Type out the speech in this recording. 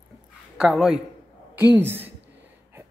Caloi 15.